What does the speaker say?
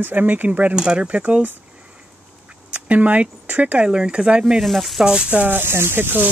I'm making bread and butter pickles. And my trick I learned, because I've made enough salsa and pickles.